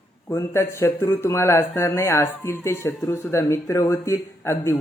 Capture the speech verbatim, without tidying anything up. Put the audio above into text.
कोणताच शत्रू तुम्हाला असणार नाही, असतील ते शत्रूसुद्धा मित्र होतील. अगदी.